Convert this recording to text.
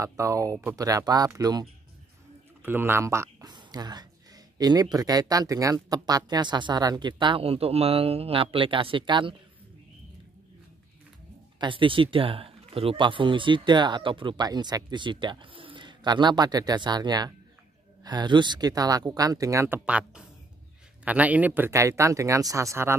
Atau beberapa belum nampak. Nah, ini berkaitan dengan tepatnya sasaran kita untuk mengaplikasikan pestisida berupa fungisida atau berupa insektisida. Karena pada dasarnya harus kita lakukan dengan tepat, karena ini berkaitan dengan sasaran.